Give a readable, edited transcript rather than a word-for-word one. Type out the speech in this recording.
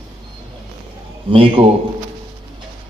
మీకు.